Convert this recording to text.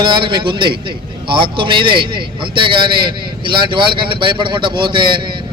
మీకు ఉంది, ఆ హక్కు మీదే. అంతేగాని ఇలాంటి వాళ్ళకంటే భయపడకుండా పోతే.